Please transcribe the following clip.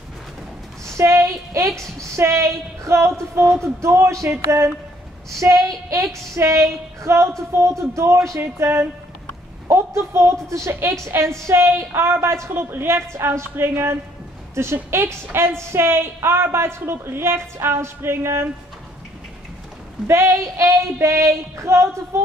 C, X, C, grote volte doorzitten. C, X, C, grote volte doorzitten. Op de volte tussen X en C, arbeidsgalop rechts aanspringen. Tussen X en C, arbeidsgalop rechts aanspringen. B, E, B, grote volte.